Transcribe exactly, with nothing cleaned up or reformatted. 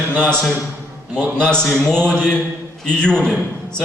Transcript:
Нашим, мо- нашій молоді і юним. Це